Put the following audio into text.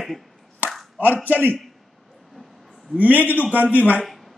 और चली. મેં કીધું, "કાંતિભાઈ."